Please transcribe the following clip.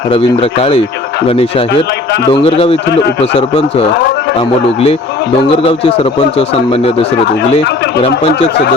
रवींद्र काळे, गणेश आहेर, डोंगरगाव येथील उपसरपंच अमोल उगले, डोंगरगावचे सरपंच सन्मान्य दशरथ उगले, ग्रामपंचायत सदस्य.